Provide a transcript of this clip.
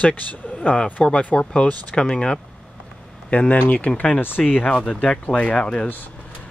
Six 4x4 posts coming up, and then you can kind of see how the deck layout is.